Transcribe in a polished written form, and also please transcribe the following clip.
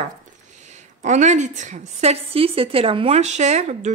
En 1 litre, celle-ci, c'était la moins chère de